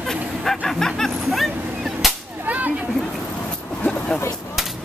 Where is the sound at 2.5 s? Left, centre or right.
Right.